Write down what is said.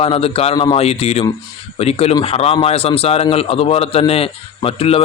അത് കാരണമായി തീരും. ഒരിക്കലും ഹറാമായ സംസാരങ്ങൾ, അതുപോലെ തന്നെ മറ്റുള്ളവർ.